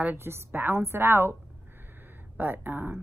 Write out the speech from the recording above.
Gotta just balance it out. But